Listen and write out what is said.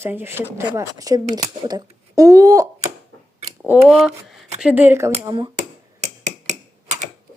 Ще треба ще більше. Отак. О! О! Вже дирка в ньому.